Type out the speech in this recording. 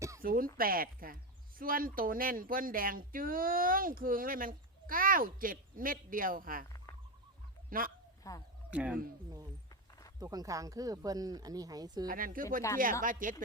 08ค่ะ ส่วนตัวเน้นเพิ่นแดงจึ้งคืงเลยมัน97เม็ดเดียวค่ะ เนาะ ค่ะ แม่น แม่นตัวข้างๆคือเพิ่นอันนี้ให้ซื้อ อันนั้นคือเพิ่นเทียบว่า7